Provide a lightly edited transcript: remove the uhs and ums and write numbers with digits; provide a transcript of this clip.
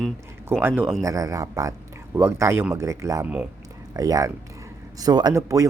Kung ano ang nararapat. Huwag tayong magreklamo. Ayan. So, ano po yung